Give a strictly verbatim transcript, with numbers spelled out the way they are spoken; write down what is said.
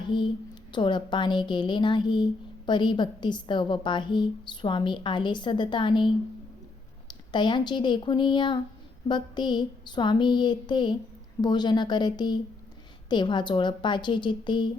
चोळप्पाने केले नाही. परी भक्तिस्तव पाही स्वामी आले सदताने. तयांची देखुनिया भक्ती स्वामी येथे भोजन करती. तेव्हा चोळप्पाचे चित्ती.